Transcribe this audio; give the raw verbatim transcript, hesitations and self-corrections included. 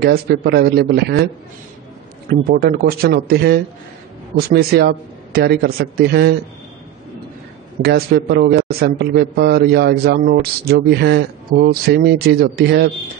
Gas paper available हैं, important question होते हैं, उसमें से आप तैयारी कर सकते हैं। गैस पेपर हो गया, सैम्पल पेपर या एग्ज़ाम नोट्स जो भी हैं वो सेम ही चीज़ होती है।